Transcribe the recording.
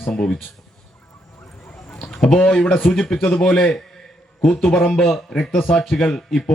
സംഭവിച്ചു. അപ്പോ ഇവിടെ സൂചിപ്പിച്ചതുപോലെ കൂത്തുപറമ്പ് രക്തസാക്ഷികൾ ഇപ്പോൾ.